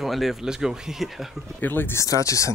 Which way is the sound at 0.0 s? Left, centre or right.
Centre.